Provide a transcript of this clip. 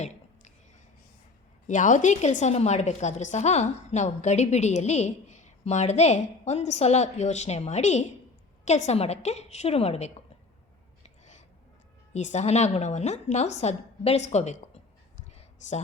ಯಾವುದೇ ಕೆಲಸನ ಮಾಡಬೇಕಾದ್ರೂ ಸಹ ನಾವು ಗಡಿಬಿಡಿಯಲ್ಲಿ ಮಾಡದೆ ಒಂದು ಸಲ ಯೋಚನೆ ಮಾಡಿ ಕೆಲಸ ಮಾಡೋಕ್ಕೆ ಶುರು ಮಾಡಬೇಕು. ಈ ಸಹನಾ ಗುಣವನ್ನು ನಾವು ಬೆಳೆಸ್ಕೋಬೇಕು.